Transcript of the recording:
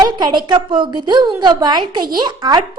கிடைக்க போகுது. உங்க வாழ்க்கையே.